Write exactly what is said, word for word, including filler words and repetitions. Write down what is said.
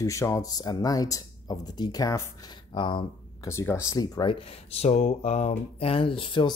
Two shots at night of the decaf, um, because you gotta sleep, right? So, um, and it feels